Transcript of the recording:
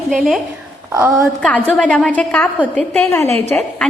घेतलेले काजू बदामाचे काप होते ते घालायचे आहेत. आणि